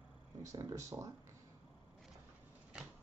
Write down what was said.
Alexander Salak.